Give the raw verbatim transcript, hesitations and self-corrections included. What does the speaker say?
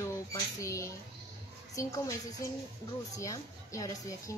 Yo pasé cinco meses en Rusia y ahora estoy aquí.